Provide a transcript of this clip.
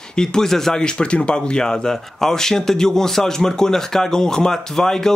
E depois as águias partiram para a goleada. Aos 60, Diogo Gonçalves marcou na recarga um remate de Weigl.